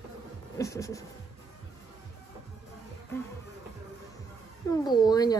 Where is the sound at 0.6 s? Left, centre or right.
Centre.